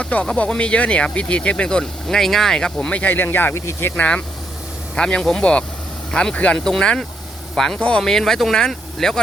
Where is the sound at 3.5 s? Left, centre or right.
Left.